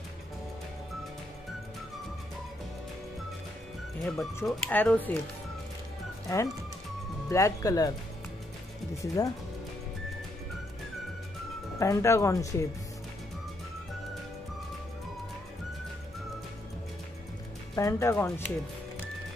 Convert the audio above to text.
यह बच्चों arrow shapes and black colour. This is a pentagon shapes. Pentagon shapes.